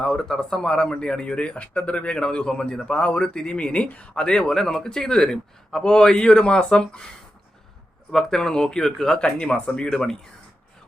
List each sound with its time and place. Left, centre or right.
0.0 s a man's voice: centre
3.0 s speech: left
4.1 s a man's voice: centre
8.1 s a man's voice: centre
9.1 s a man's voice: left